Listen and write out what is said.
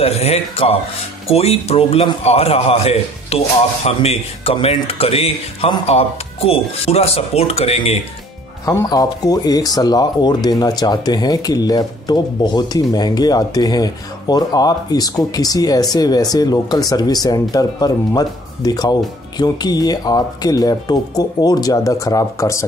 तरह का कोई प्रॉब्लम आ रहा है तो आप हमें कमेंट करें, हम आपको पूरा सपोर्ट करेंगे। हम आपको एक सलाह और देना चाहते हैं कि लैपटॉप बहुत ही महंगे आते हैं और आप इसको किसी ऐसे वैसे local service centre पर मत दिखाओ, क्योंकि ये आपके लैपटॉप को और ज़्यादा ख़राब कर सकते।